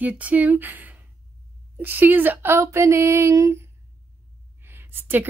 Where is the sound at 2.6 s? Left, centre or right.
Right.